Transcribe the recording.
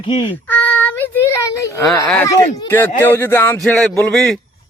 কি? আমি দিলাই। হ্যাঁ, কেউ যদি আম ছিঁড়ে বলবি।